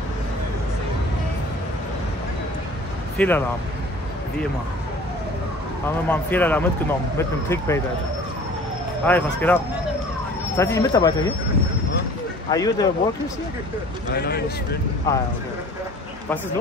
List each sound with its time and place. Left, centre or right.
3.2 s speech: centre
6.0 s speech: centre
9.0 s speech: centre
10.6 s speech: centre
12.4 s speech: centre
14.1 s speech: left
15.1 s speech: centre